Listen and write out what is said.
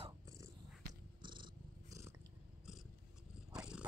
Why are you